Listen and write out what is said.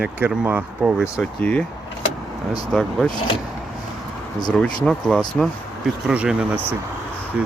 Керма по висоті. Ось так, бачите. Зручно, класно. Підпружинене.